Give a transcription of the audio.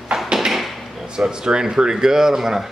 So that's drained pretty good. I'm gonna